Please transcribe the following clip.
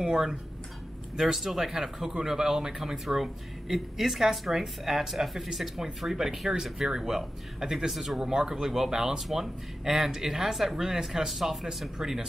Corn. There's still that kind of cocoa nib element coming through. It is cask strength at 56.3, but it carries it very well. I think this is a remarkably well-balanced one, and it has that really nice kind of softness and prettiness.